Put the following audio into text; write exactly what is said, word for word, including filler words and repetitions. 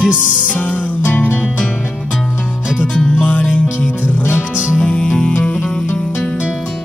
Небесам этот маленький трактир.